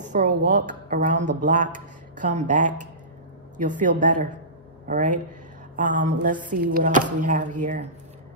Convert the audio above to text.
For a walk around the block, come back. You'll feel better, all right? Let's see what else we have here.